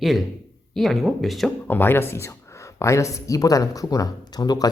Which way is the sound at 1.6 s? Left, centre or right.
Left.